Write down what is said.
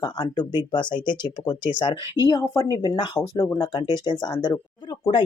అంటూ big boss అయితే చెప్పుకొచ్చేశారు. ఈ ఆఫర్ని విన్న హౌస్లో ఉన్న కంటెస్టెంట్స్ అందరూ ఎవరు కూడా.